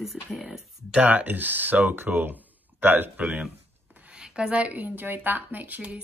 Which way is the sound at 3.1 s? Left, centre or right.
Right.